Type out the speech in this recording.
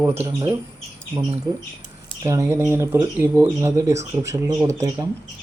കൊടുത്തിട്ടുണ്ട്. അപ്പോൾ നിങ്ങൾക്ക് വേണമെങ്കിൽ ഞാനിപ്പോൾ ഇതിനകത്ത് ഡിസ്ക്രിപ്ഷനിൽ കൊടുത്തേക്കാം.